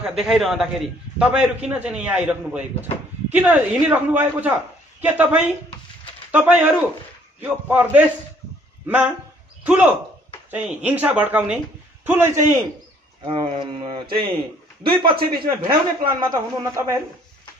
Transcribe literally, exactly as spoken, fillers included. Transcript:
देखाइरहँदाखेरि तपाईँहरू किन चाहिँ यहाँ आइराख्नु भएको छ, किन हिँडिराख्नु भएको छ? के तपाईँ तपाईँहरू यो प्रदेशमा ठुलो चाहिँ हिंसा भड्काउने, ठुलो चाहिँ चाहिँ दुई पक्ष बिचमा भिडाउने प्लानमा त हुनुहुन्न तपाईँहरू?